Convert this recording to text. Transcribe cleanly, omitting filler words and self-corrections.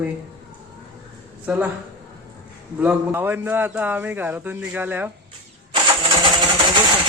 चला ब्लॉग भावांनो, आता आम्ही घरातून निघाल्या. तर बघू शकता.